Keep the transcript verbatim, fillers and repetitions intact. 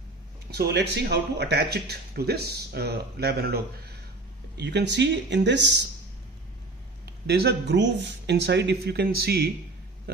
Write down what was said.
So let's see how to attach it to this uh, LabAnalog. You can see in this there's a groove inside. If you can see,